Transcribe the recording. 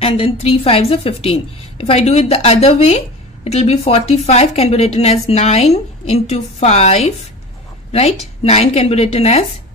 And then 3 fives are 15. If I do it the other way, it will be 45 can be written as 9 into 5, right? 9 can be written as